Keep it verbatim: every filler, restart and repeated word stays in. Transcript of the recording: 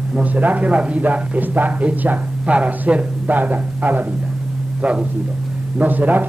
¿No será que la vida está hecha para ser dada a la vida? Traducido. ¿No será